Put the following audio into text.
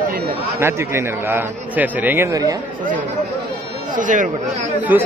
Matthew கிளீனருங்களா? சரி சரி. எங்கேருந்து வரீங்க? சூசைபுரப்பட்டி.